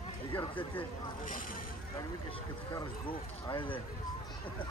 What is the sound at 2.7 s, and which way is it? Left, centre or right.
Speech, centre.